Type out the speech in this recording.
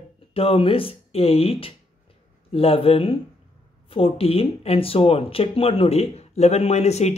Term is 8, 11, 14 and so on. Check ಮಾಡಿ ನೋಡಿ, 11 minus 8.